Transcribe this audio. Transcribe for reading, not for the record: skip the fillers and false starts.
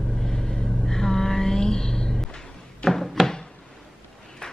Hi.